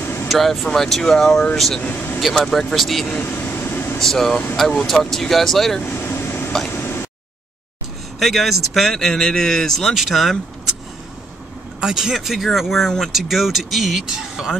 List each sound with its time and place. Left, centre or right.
0.0 s vehicle: left
0.3 s speech: centre
1.8 s speech: left
2.1 s speech: centre
3.2 s air conditioning: left
4.0 s speech: centre
5.8 s vehicle: left
6.7 s tick-tock: left
8.2 s speech: centre
11.8 s speech: centre